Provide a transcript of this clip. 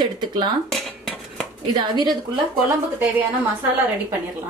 எடுத்துக்கலாம். இது அவிறதுக்குள்ள குழம்புக்கு தேவையான மசாலா ரெடி பண்ணிடலாம்.